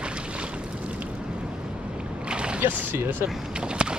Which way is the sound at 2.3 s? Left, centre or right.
Right.